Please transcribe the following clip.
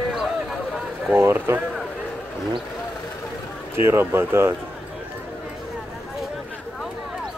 Corta. Tira a batata.